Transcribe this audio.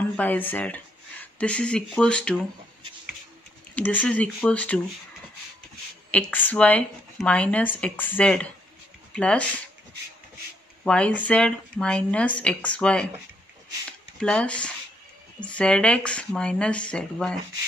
By z. This is equals to xy minus xz plus yz minus xy plus zx minus zy.